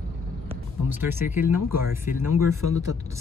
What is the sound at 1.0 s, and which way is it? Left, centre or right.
Speech, centre.